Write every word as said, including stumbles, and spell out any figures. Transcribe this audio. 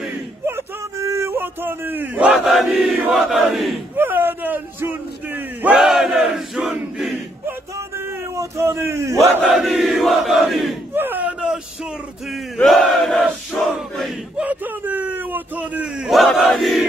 وطني وطني وطني وطني، وأنا الجندي وأنا الجندي. وطني وطني وطني وطني، وأنا الشرطي وأنا الشرطي. وطني وطني وطني.